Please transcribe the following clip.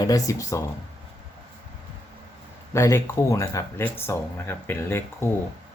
ได้ 12 ได้เลขคู่นะครับ เลข2นะครับ เป็นเลขคู่